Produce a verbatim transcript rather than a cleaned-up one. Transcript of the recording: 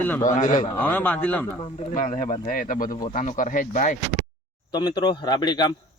બાંધી લઉં. હવે બાંધી લઉં ને. બાંધે બાંધે, એ તો બધું પોતાનું કરે જ ભાઈ. તો મિત્રો, રાબડી ગામ.